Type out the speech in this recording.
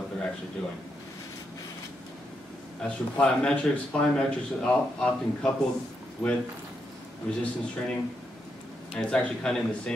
What they're actually doing. As for plyometrics, plyometrics is often coupled with resistance training, and it's actually kind of in the same